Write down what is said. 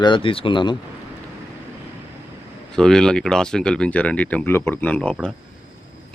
తీసుకున్నాను. సో వీళ్ళు నాకు ఇక్కడ ఆశ్రయం కల్పించారండి. టెంపుల్లో పడుకున్నాను లోపల.